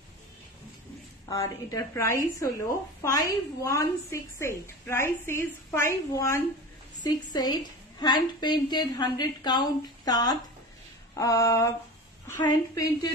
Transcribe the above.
আর এটার প্রাইস হলো 5168। Price is 5168। Hand painted 100 count তাঁত, হ্যান্ড পেন্টেড।